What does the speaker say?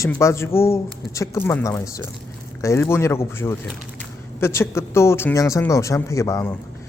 빠지고 채끝만 남아있어요. 그러니까 일본이라고 보셔도 돼요. 뼈 채끝도 중량 상관없이 한 팩에 10,000원.